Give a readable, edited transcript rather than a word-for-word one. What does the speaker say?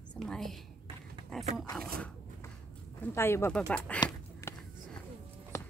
Sa may Tai Fung Au. Doon tayo bababa.